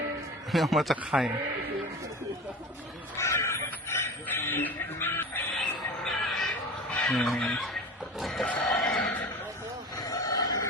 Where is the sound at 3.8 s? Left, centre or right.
Left.